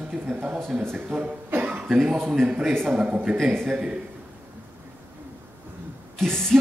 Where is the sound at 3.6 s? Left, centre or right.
Centre.